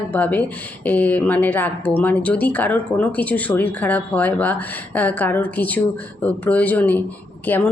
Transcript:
ভাবে মানে রাখবো। মানে যদি কারোর কোনো কিছু শরীর খারাপ হয় বা কারোর কিছু প্রয়োজনে কেমন।